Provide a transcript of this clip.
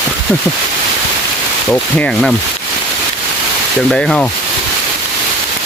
ตกแห้งนำ จังใดเฮา